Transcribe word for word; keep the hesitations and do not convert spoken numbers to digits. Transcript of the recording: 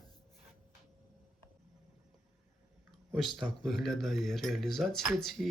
Ось так виглядає реалізація цієї.